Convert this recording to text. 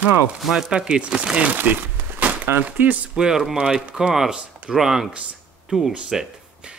Now my package is empty, and this were my car's trunks tool set.